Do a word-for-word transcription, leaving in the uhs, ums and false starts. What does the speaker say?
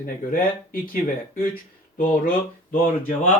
Göre iki ve üç doğru. Doğru cevap.